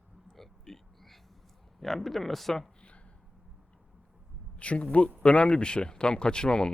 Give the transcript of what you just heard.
Yani bir de mesela çünkü bu önemli bir şey. Tam kaçırmaman.